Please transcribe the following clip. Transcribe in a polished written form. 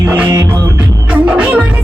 నీవేమో.